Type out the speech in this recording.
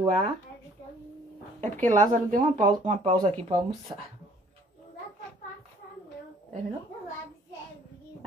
É porque Lázaro deu uma pausa aqui para almoçar. Terminou?